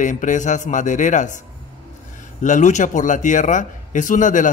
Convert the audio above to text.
De empresas madereras. La lucha por la tierra es una de las